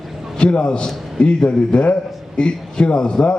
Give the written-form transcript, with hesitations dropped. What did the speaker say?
Kiraz İğdeli'de, Kiraz'da.